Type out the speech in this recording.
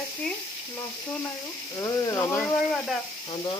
কি লচুন আৰু নহৰু আৰু আদা। আদা।